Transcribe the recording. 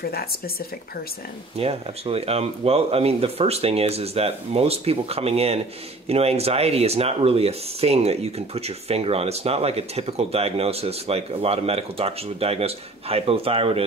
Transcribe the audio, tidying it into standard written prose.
For that specific person? Yeah, absolutely. Well, I mean, the first thing is that most people coming in, you know, anxiety is not really a thing that you can put your finger on. It's not like a typical diagnosis like a lot of medical doctors would diagnose hypothyroidism.